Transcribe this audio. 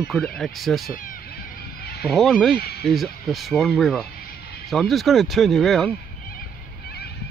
Could access it. Behind me is the Swan River. So I'm just going to turn you around.